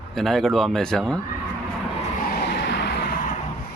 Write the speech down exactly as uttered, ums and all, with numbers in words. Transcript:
వినాయకుడు బొమ్మ వేసాము.